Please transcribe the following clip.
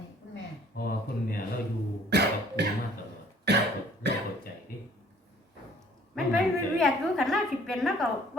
คุณแม่ เพราะว่าคุณแม่เราอยู่กับปู่มาตลอดเราเข้าใจเดิ มันไปเวียกอยู่คันเราสิเป็นแล้วก็